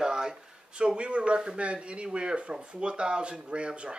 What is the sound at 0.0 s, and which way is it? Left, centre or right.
Speech, centre.